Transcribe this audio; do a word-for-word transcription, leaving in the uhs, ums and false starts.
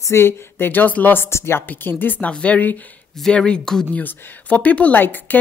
Say they just lost their pikin. This na very, very good news for people like.